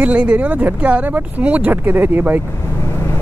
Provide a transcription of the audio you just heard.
नहीं दे रही, मतलब झटके आ रहे हैं बट स्मूथ झटके दे रही है बाइक।